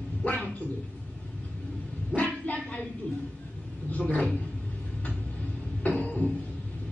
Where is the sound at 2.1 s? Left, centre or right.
Left.